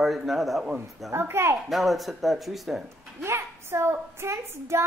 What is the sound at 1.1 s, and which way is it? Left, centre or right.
Speech, right.